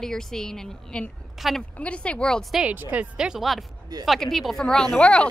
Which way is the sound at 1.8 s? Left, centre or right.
Centre.